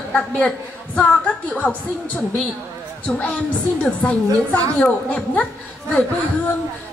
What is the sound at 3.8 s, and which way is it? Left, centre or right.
A woman's voice, left.